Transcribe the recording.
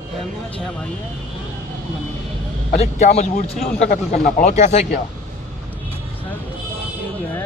Family में 6 भाई हैं। अच्छा, क्या मजबूरी थी उनका कत्ल करना पड़ा और कैसे किया? सर ये जो है।